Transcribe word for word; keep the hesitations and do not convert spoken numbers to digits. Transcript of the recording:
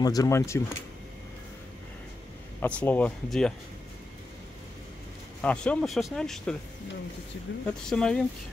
На дермантин. От слова «де». А, все, мы все сняли, что ли? Да, вот эти игрушки. Это все новинки.